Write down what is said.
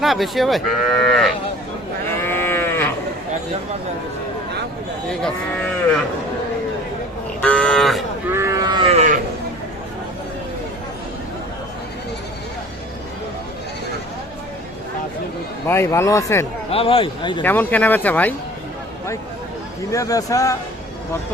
না বেশি হবে? ঠিক আছে। ভাই ভালো আছেন? হ্যাঁ ভাই। কেমন কেনা বেচা ভাই? ভাই কিনে বেচা।